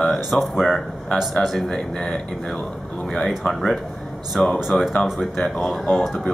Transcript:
Software as in the Lumia 800. So it comes with all of the